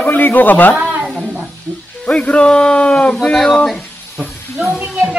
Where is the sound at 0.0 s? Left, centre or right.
Left.